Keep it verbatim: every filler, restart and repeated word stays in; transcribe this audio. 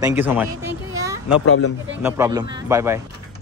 Thank you so much. Okay, thank you ya. No problem, no problem. Bye bye.